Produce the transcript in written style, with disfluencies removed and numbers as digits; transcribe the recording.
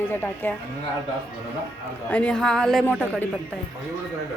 टाक्या. आणि हा लय मोठा कढीपत्ता आहे.